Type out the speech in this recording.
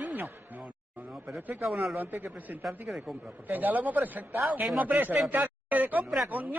No, no, no, pero esto hay que abonarlo antes, hay que presentar ticket de compra, por favor. Que ya lo hemos presentado. Que hemos presentado ticket de compra, coño.